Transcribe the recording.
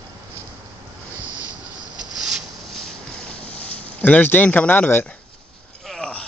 And there's Dane coming out of it.